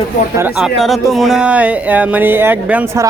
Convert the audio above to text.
আর আপনারা তো মনে হয় মানে এক ভ্যান ছাড়া।